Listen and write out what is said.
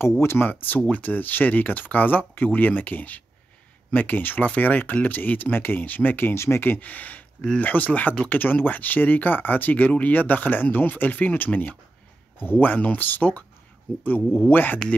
قوت ما سولت شركة في كازا كيقول لي ما كاينش، ما كاينش في la ferraille. قلبت عييت، ما كاينش ما كاينش ما كاين. لحسن الحظ لقيتو عند واحد الشركة، عرفتي قالوا لي داخل عندهم في 2008، وهو عندهم في ال stock، وواحد اللي.